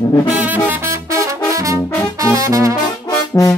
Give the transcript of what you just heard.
(no speech)